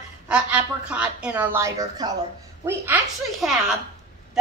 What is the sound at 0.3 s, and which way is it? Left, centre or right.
A woman's voice, centre.